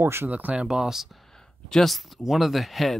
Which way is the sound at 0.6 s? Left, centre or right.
Centre.